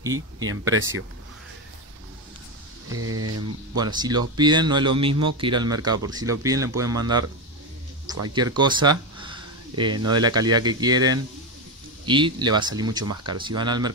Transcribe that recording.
Y en precio. Bueno, si los piden no es lo mismo que ir al mercado, porque si lo piden le pueden mandar cualquier cosa, no de la calidad que quieren, y le va a salir mucho más caro. Si van al mercado.